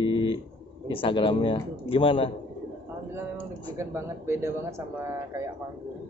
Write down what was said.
Instagramnya. Gimana? Alhamdulillah memang deg-degan banget, beda banget sama kayak manggung.